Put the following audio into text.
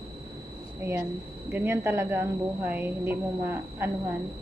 Ayan. Ganyan talaga ang buhay. Hindi mo maanuhan.